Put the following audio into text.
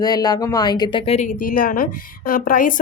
എല്ലാവർക്കും വാങ്ങിക്കത്തക്ക രീതിയിലാണ് പ്രൈസ്.